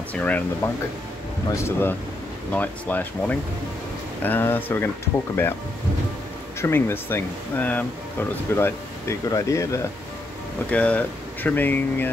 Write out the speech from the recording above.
Bouncing around in the bunk most of the night slash morning. So we're going to talk about trimming this thing. Thought it was a good idea to look at trimming.